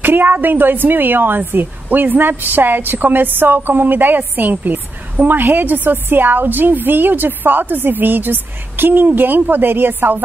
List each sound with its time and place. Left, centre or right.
0.0 s a woman's voice: right